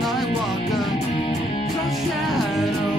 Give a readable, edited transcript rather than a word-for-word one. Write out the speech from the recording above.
I walk a shadow.